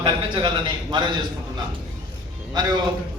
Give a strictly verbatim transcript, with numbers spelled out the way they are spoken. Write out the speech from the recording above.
కల్పించగలరని మనవి చేసుకుంటున్నాను. మరియు.